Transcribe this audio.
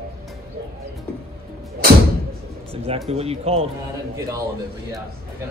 That's exactly what you called. I didn't get all of it, but yeah.